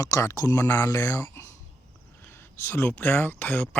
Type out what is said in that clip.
อากาศคุณมานานแล้ว สรุปแล้วเธอไป